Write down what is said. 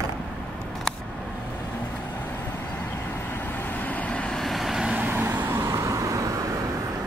(no speech)